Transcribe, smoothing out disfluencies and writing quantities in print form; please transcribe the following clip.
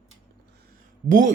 Bu